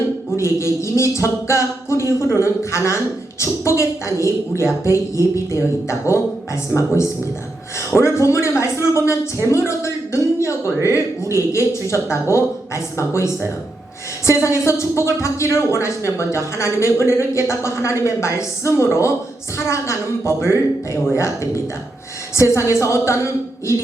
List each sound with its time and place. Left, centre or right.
0.3 s a woman's voice: left
22.4 s speech: left